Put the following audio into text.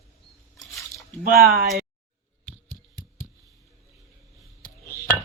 Bye.